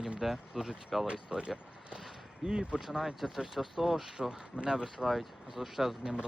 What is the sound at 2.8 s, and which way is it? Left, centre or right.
Speech, centre.